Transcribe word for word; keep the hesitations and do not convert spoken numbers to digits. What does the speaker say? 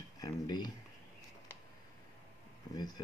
M D with.